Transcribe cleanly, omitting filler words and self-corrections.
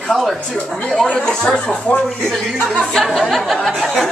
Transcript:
Color too. We ordered the shirts before we even knew this.